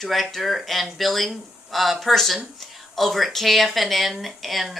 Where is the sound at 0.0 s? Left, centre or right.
Centre.